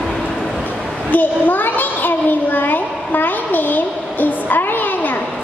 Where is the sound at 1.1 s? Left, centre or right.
Left.